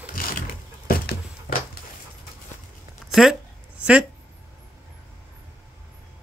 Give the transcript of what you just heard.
Sit. Sit.